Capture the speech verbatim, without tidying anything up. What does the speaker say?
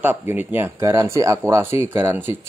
Mantap unitnya, garansi akurasi, garansi.